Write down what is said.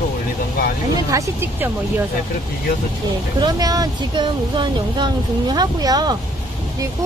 올리던가 아니면 다시 찍죠, 뭐 이어서. 네, 그렇게 이어서 찍으면 예, 그러면 지금 우선 영상 종료하고요. 그리고.